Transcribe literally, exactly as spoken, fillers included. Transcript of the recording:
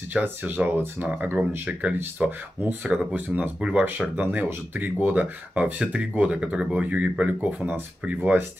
Сейчас все жалуются на огромнейшее количество мусора. Допустим, у нас бульвар Шардоне уже три года, все три года, которые был Юрий Поляков у нас при власти,